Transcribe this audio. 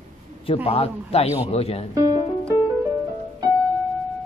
就把它代用和弦。